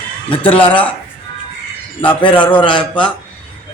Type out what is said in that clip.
మిత్రులారా, నా పేరు అరవ రాయప్ప.